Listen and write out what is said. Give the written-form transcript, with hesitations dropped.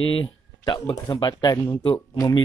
Tak berkesempatan untuk memilih.